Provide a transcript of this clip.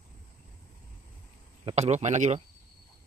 Lepas bro, main lagi bro.